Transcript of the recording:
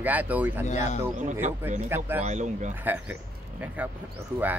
Gái tôi thành ra tôi cũng hiểu cái cách đó. Hoài luôn kìa. Khóc tôi hoài.